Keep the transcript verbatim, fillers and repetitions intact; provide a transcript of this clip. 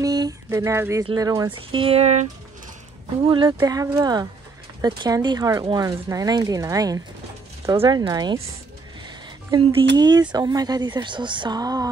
Me. Then they have these little ones here. Ooh, look, they have the the candy heart ones, nine ninety-nine. Those are nice. And these, oh my god, these are so soft.